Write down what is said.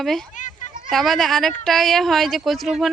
হবে। তা বাদে আরেকটা ইয়ে হয় যে কচুরিপানা।